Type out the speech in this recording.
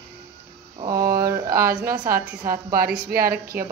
और आज ना साथ ही साथ बारिश भी आ रखी है।